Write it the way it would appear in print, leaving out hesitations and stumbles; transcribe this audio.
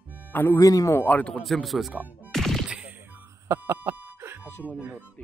あの上にもうあるとこ全部そうですか？はしごに乗って。